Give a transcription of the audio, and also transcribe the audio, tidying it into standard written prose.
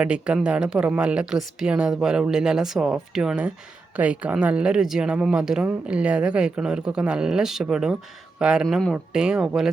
കടിക്കെന്താണ് പുറം നല്ല ക്രിസ്പിയാണ്, അതുപോലെ ഉള്ളിൽ നല്ല സോഫ്റ്റുമാണ്, കഴിക്കാൻ നല്ല രുചിയാണ്. അപ്പോൾ മധുരം ഇല്ലാതെ കഴിക്കണവർക്കൊക്കെ നല്ല ഇഷ്ടപ്പെടും. കാരണം മുട്ടയും അതുപോലെ.